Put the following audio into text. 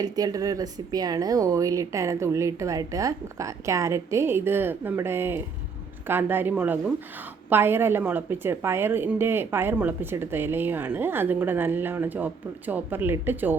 Healthy ആയിട്ടൊരു റെസിപ്പിയാണ്. ഓയിലിട്ട് അതിനകത്ത് ഉള്ളിയിട്ട് വഴറ്റുക. ക്യാരറ്റ്, ഇത് നമ്മുടെ കാന്താരി മുളകും പയറെല്ലാം പയർ മുളപ്പിച്ചെടുത്ത ഇലയുമാണ്. അതും കൂടെ നല്ലവണ്ണം ചോപ്പറിലിട്ട്.